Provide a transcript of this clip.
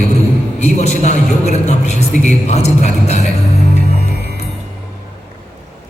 ಅವರು ಈ ವರ್ಷದ ಯೋಗರತ್ನ ಪ್ರಶಸ್ತಿಗೆ ಭಾಜನರಾಗಿದ್ದಾರೆ.